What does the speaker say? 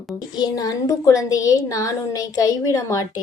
என் அன்பு குழந்தையே, நான் உன்னை கைவிட மாட்டேன்.